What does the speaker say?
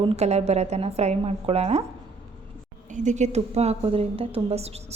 Colour ಬರೋ ತನಕ fry ಮಾಡ್ಕೊಳ್ಳೋಣ. ಇದಕ್ಕೆ ತುಪ್ಪ ಹಾಕೋದ್ರಿಂದ ತುಂಬ.